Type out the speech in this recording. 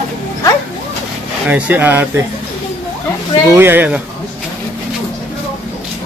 Ay, si ate. Si kuya yan, oh.